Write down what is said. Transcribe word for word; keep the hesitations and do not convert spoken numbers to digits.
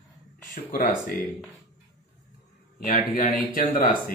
शुक्र असेल, या ठिकाणी चंद्र असेल.